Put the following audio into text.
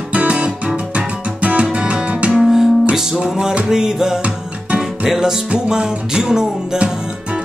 Qui sono a riva nella spuma di un'onda.